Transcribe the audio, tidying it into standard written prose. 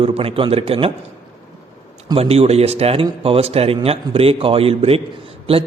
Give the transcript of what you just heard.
விற்பனைக்கு வந்திருக்குங்க. வண்டியுடைய steering power ஸ்டேரிங்க, break oil break, clutch.